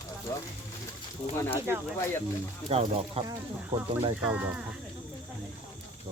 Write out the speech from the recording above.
ผู้ขนาดที่ผู้ว่า 9 ดอกครับทุกคนต้องได้9 ดอกครับ